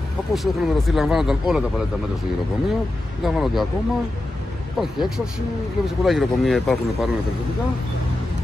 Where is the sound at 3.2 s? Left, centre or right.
Centre.